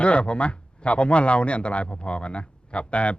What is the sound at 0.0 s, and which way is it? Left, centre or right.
Speech, left.